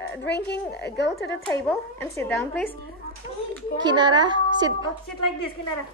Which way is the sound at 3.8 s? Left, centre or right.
Centre.